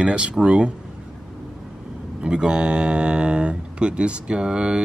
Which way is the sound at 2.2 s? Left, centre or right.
Right.